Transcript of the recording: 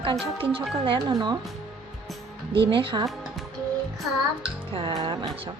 กันชอบกินช็อกโกแลตนะเนาะ ดีไหมครับ ดีครับ ครับอ่ะช็อก